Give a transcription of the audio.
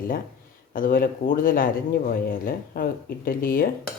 അതുപോലെ കൂടുതൽ അരഞ്ഞു പോയാൽ ആ ഇഡ്ഡലിയെ.